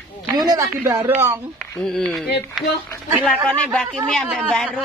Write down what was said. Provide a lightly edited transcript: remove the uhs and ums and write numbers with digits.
Nyune lagi barong. Heeh. Heboh. Iki lakone Mbah Kimi ambek Mbah.